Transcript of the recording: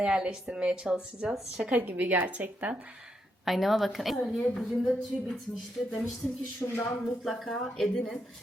Yerleştirmeye çalışacağız. Şaka gibi gerçekten. Aynama bakın. Öyle dilimde tüy bitmişti. Demiştim ki şundan mutlaka edinin.